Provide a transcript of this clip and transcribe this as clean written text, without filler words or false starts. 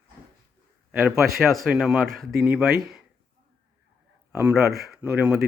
এর পাশে আছইন আমার দিনী ভাই, আমরার নূরে মদিনা।